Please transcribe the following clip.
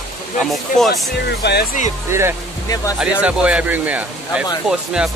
I'm a first. See the river, you see it? See there? Never see And this a boy I bring me here. I first me I